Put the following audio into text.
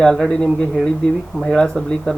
Already ನಿಮಗೆ ಹೇಳಿದ್ದೀವಿ, ಮಹಿಳಾ ಸಬಲೀಕರಣ.